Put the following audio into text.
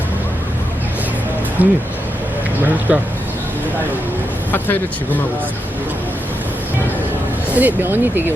맛있다. 팟타이를 지금 하고 있어. 근데 면이 되게.